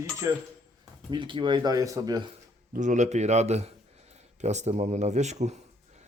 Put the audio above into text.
Widzicie, Milky Way daje sobie dużo lepiej radę. Piastę mamy na wierzchu.